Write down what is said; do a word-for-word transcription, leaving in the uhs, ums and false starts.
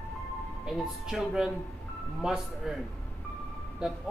And its children must earn. That.